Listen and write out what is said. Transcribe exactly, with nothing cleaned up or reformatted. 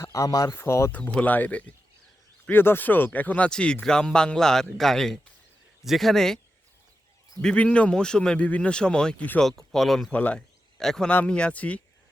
আমার ফথ ভোলায় রে। প্রিয় দর্শক, এখন আছি গ্রাম বাংলার গায়ে, যেখানে বিভিন্ন মৌসুমে বিভিন্ন সময় কৃষক ফলন ফলায়। এখন আমি আছি।